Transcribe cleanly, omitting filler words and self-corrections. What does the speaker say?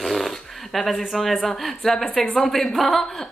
La pastèque sans raisin, c'est la pastèque sans pépins.